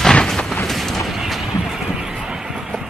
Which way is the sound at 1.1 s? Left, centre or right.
Centre.